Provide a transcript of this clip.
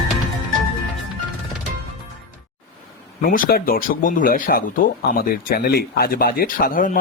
নমস্কার দর্শক বন্ধুরা, স্বাগত আমাদের চ্যানেলে। আজ বাজেট সাধারণ।